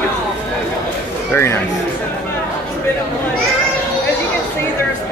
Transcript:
Very nice. It's been a pleasure. As you can see, there's